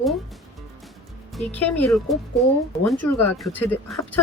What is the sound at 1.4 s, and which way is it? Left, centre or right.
Speech, centre.